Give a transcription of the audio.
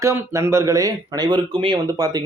வணக்கம் நண்பர்களே, அனைவருக்குமே வந்து பார்த்தீங்கன்னா.